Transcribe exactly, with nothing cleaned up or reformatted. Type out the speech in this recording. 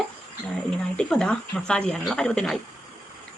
ഇങ്ങനായിട്ട് ഇപ്പോൾ ദാ മസാജ് ചെയ്യാനുള്ള പരുവത്തിനായി.